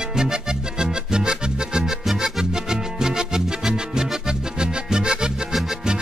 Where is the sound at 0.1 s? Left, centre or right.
Right.